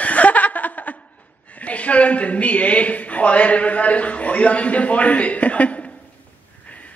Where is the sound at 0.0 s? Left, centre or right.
Left.